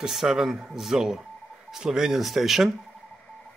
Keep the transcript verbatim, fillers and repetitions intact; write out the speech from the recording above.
Seven Zulu, Slovenian station.